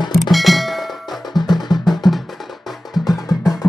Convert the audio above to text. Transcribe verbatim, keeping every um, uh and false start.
(no speech)